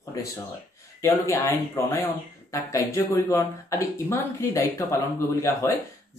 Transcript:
সদস্য হয়। তেওঁলোকে আইন প্ৰণয়ন, তাক কাৰ্যকৰীকৰণ আদি ইমানখিনি দায়িত্ব পালন কৰিবলগীয়া হয়।